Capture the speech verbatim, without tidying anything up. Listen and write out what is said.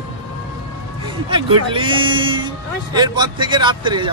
Goodley, এরপর থেকে রাত্রে।